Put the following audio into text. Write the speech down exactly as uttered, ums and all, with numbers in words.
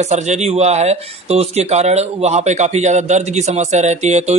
Surgery हुआ है तो उसके कारण वहाँ पे काफ़ी ज़्यादा दर्द की समस्या रहती है, तो।